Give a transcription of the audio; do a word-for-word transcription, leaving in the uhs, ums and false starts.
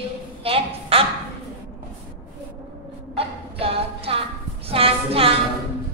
Get up at the same time.